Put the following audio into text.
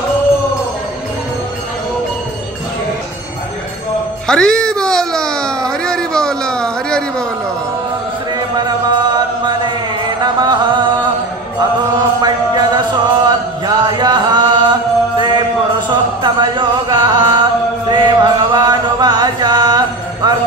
Hari बोल, हरि हरि बोल, हरि हरि बोल। श्री परमात्मने नमः। अतो पञ्चदशोऽध्यायः। श्री पुरुषोत्तमयोगः। श्री भगवानुवाच।